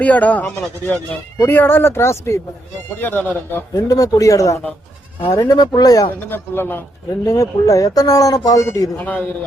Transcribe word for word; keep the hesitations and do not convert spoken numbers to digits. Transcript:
கொடியாடா? ஆமாண்ணா, கொடியாடுண்ணா. கொடியாடா இல்ல cross type? கொடியாடு தானே ரெண்டும். ரெண்டுமே கொடியாடு தான். ஆ, ரெண்டுமே புள்ளையா? ரெண்டுமே புள்ளண்ணா. ரெண்டுமே புள்ள. எத்தனை நாளான பால் குட்டி இது? ஆனா இது.